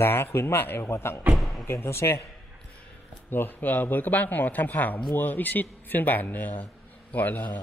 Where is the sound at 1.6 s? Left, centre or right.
Left.